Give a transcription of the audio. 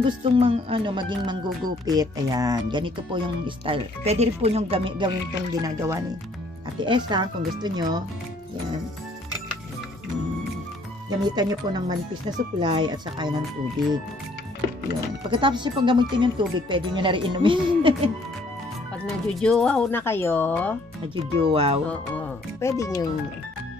Gustong maging manggugupit, ayan, ganito po yung style. Pwede rin po niyong gawin itong ginagawa ni Ate Esang kung gusto nyo. Ayan. Gamitan nyo po ng manipis na suklay at saka ng tubig. Ayan. Pagkatapos nyo pong gamitin yung tubig, pwede nyo na rin inumin. Pag najujuwaw na kayo, Najujuwaw. Oo, pwede nyo.